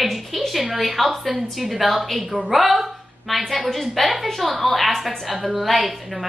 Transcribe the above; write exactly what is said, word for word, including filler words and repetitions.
Education really helps them to develop a growth mindset, which is beneficial in all aspects of life, no matter